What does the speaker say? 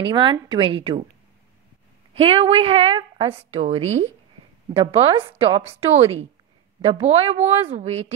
21, 22. Here we have a story, the bus stop story. The boy was waiting.